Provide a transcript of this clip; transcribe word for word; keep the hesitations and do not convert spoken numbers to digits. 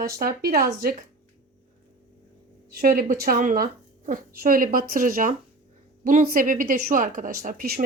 Arkadaşlar birazcık şöyle bıçağımla şöyle batıracağım. Bunun sebebi de şu arkadaşlar, pişme.